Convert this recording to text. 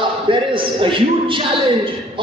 There is a huge challenge.